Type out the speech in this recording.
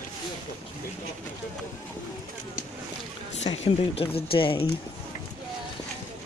Second boot of the day.